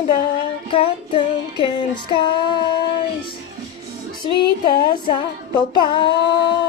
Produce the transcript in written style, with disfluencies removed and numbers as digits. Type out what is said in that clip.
The cotton candy skies, sweet as apple pie.